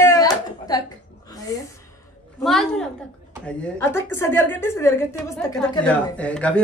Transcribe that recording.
Takka. Maaltu nama takka? Ayyee. Atakka sadi argadhe, sadi argattee bas takka takka Yaa, gaafii.